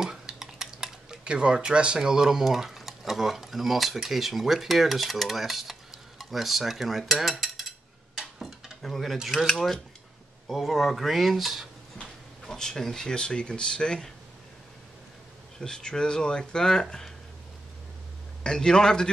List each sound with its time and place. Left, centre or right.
0.0 s cutlery: centre
8.8 s speech: centre
12.0 s speech: centre
15.6 s speech: centre
18.4 s speech: centre